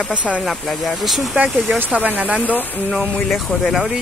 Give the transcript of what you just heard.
Ha pasado en la playa. Resulta que yo estaba nadando no muy lejos de la orilla.